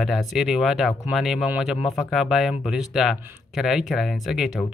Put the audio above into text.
Da tserewa da kuma neman wajen mafaka bayan biris da kiraye-kirayen tsagaita wuta.